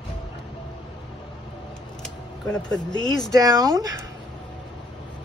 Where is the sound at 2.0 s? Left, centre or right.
Centre.